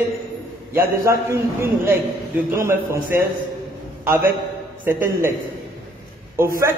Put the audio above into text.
Il y a déjà une règle de grammaire française avec certaines lettres. Au fait